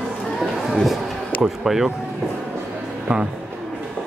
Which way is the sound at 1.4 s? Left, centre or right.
Centre.